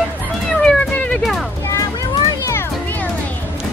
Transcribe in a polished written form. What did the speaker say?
See you here a minute ago. Yeah, where were you? Really?